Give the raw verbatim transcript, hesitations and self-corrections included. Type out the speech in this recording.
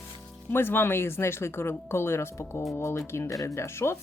Ми з вами їх знайшли, коли розпаковували кіндери для Шоц.